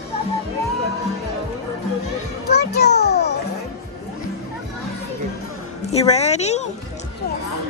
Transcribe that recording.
You ready? Yes.